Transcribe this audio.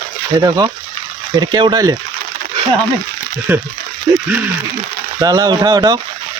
এই দেখো, এটা কে উঠাইলে? আমি। লালা, উঠাও উঠাও।